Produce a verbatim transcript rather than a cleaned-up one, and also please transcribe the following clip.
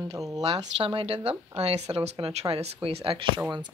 The last time I did them, I said I was gonna try to squeeze extra ones.